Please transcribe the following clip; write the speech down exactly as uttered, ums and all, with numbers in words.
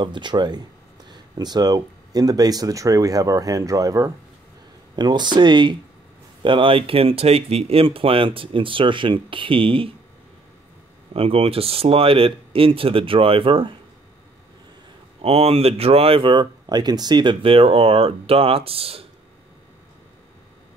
Of the tray. And so in the base of the tray we have our hand driver, and we'll see that I can take the implant insertion key. I'm going to slide it into the driver. On the driver, I can see that there are dots.